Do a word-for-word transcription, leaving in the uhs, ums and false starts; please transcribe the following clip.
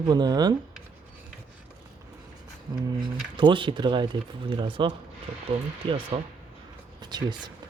부분은 음, 돛이 들어가야 될 부분이라서 조금 띄어서 붙이겠습니다.